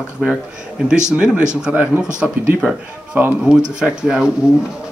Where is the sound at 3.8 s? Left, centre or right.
Centre.